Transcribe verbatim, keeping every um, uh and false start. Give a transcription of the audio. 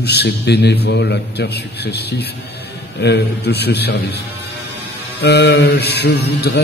Ces bénévoles, acteurs successifs euh, de ce service. Euh, je voudrais